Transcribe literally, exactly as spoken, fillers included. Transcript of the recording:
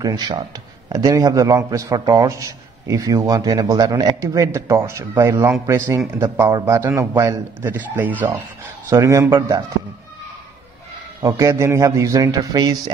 Screenshot. And then we have the long press for torch. If you want to enable that one, activate the torch by long pressing the power button while the display is off. So remember that thing. Okay, then we have the user interface.